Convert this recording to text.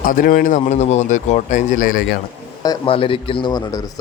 അതിനുവേണ്ടി നമ്മളിന്ന് പോകുന്നത് കോട്ടയം ജില്ലയിലേക്കാണ്. മലരിക്കൽ എന്ന് പറഞ്ഞിട്ടൊരു